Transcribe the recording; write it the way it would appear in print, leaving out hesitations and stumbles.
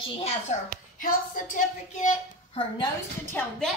She has her health certificate, her nose to tail vet.